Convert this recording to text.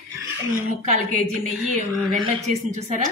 3/4 KG నెయ్యి వెన్న వచ్చేసింది చూసారా.